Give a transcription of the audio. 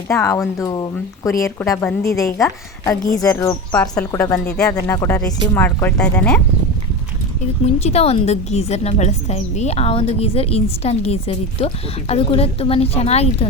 ಆ ಒಂದು ಕೊರಿಯರ್ ಕೂಡ ಬಂದಿದೆ. ಈಗ ಗೀಝರು ಪಾರ್ಸಲ್ ಕೂಡ ಬಂದಿದೆ, ಅದನ್ನು ಕೂಡ ರಿಸೀವ್ ಮಾಡ್ಕೊಳ್ತಾ ಇದ್ದಾನೆ. ಇದಕ್ಕೆ ಮುಂಚಿತ ಒಂದು ಗೀಝರ್ನ ಬಳಸ್ತಾ ಇದ್ವಿ. ಆ ಒಂದು geyser instant geyser ಇತ್ತು, ಅದು ಕೂಡ ತುಂಬಾ ಚೆನ್ನಾಗಿತ್ತು.